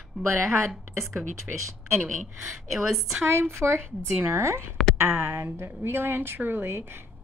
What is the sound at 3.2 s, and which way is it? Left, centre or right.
Speech, right.